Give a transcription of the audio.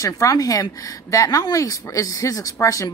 From him that not only is his expression,